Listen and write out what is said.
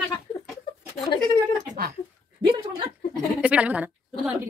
इस पे डालेंगे गाना।